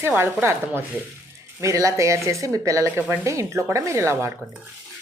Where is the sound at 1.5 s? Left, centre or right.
Right.